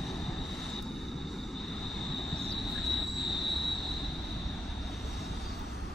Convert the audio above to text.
(no speech)